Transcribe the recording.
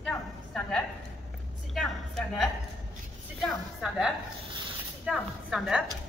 Down, stand up. Sit down, stand up. Sit down, stand up. Sit down, stand up.